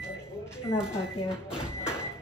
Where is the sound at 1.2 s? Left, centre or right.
Centre.